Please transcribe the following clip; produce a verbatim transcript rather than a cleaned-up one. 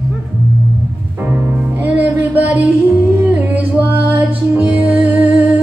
And everybody here is watching you.